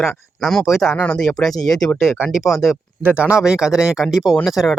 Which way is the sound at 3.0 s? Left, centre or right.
Right.